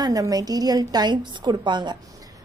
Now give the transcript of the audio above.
அந்த material types கொடுப்பாங்க.